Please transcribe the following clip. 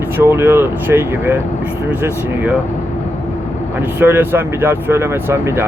İçi oluyor şey gibi, üstümüze siniyor. Hani söylesem bir dert, söylemesem bir dert.